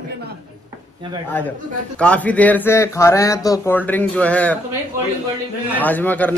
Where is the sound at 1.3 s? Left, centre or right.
Centre.